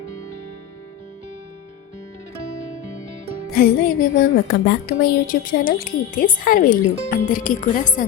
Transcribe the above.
Hello everyone, welcome back to my YouTube channel Keerthi's Harivillu. అందరికీ కూడా.